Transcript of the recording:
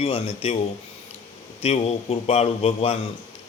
અને તેઓ કૃપાળુ ભગવાન.